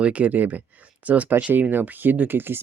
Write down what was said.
Великі риби. Це забезпечує їм необхідну кількість.